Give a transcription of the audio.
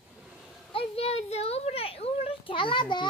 উপরে উপরে ঠেলা দে।